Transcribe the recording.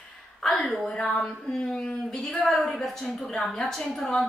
Allora, vi dico i valori per 100 grammi. A 190